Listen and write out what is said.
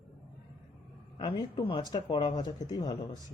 আমি একটু মাছটা কড়া ভাজা খেতেই ভালোবাসি।